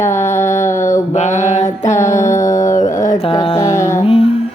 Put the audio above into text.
Bata, Bata, at saka Tangi.